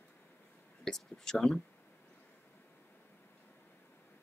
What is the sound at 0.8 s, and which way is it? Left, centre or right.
Speech, centre.